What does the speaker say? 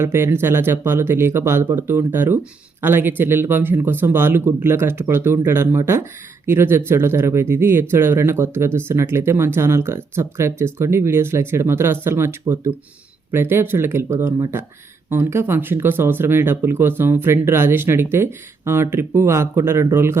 Parents ఎలా చెప్పాలో తెలియక బాధపడుతూ ఉంటారు. అలాగే చెల్లెళ్ళ ఫంక్షన్ కోసం బాలు గుడ్డులా కష్టపడుతూ ఉంటాడు అనమాట. ఈరోజు ఎపిసోడ్లో జరగబోయేది ఇది. ఎపిసోడ్ ఎవరైనా కొత్తగా చూస్తున్నట్లయితే మన ఛానల్ సబ్స్క్రైబ్ చేసుకోండి. వీడియోస్ లైక్ చేయడం మాత్రం అస్సలు మర్చిపోద్దు. ఇప్పుడైతే ఎపిసోడ్లోకి వెళ్ళిపోదాం అనమాట. మౌనిక ఫంక్షన్ కోసం అవసరమైన డబ్బుల కోసం ఫ్రెండ్ రాజేష్ని అడిగితే ట్రిప్పు ఆగకుండా 2 రోజులు.